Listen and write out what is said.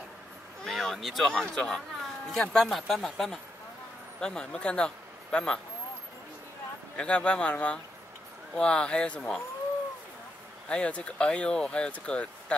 没有，你坐好，你坐好。你看斑马，斑马，斑马，斑马，有没有看到斑马？有看斑马了吗？哇，还有什么？还有这个，哎呦，还有这个大。